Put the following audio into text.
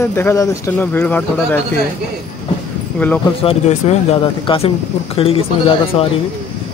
देखा जाए तो इस ट्रेन में भीड़ भाड़ थोड़ा रहती है, क्योंकि लोकल सवारी जो इसमें ज़्यादा थी, कासिमपुर खेड़ी की इसमें ज़्यादा सवारी।